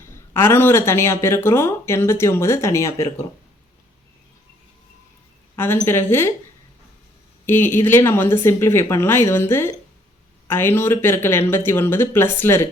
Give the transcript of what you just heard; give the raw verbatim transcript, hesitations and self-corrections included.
அறநூறை தனியாக பெருக்கிறோம், எண்பத்தி ஒம்பது தனியாக பெருக்கிறோம். அதன் பிறகு இதிலே நம்ம வந்து சிம்பிளிஃபை பண்ணலாம். இது வந்து ஐநூறு பெருக்கல் எண்பத்தி ஒன்பது ப்ளஸில் இருக்குது.